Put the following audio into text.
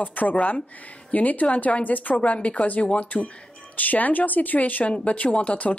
Of program. You need to enter in this program because you want to change your situation, but you want also